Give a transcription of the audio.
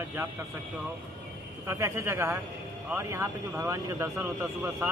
जाप कर सकते हो। तो काफ़ी अच्छा जगह है। और यहाँ पे जो भगवान जी का दर्शन होता है सुबह 7।